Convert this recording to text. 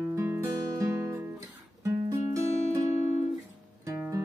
(no speech)